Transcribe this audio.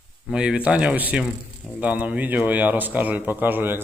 Мої вітання усім. В даному відео я розкажу і покажу, як